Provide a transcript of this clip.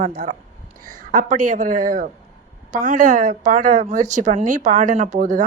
வந்தாராம். அப்படி அவர் பாட பாட முயற்சி பண்ணி பாடின போது தான்.